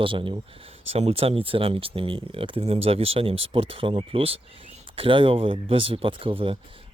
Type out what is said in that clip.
Zdarzeniu, z hamulcami ceramicznymi, aktywnym zawieszeniem Sport Chrono Plus, krajowe, bezwypadkowe.